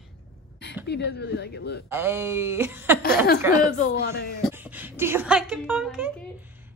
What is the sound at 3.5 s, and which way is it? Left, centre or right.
Speech, left.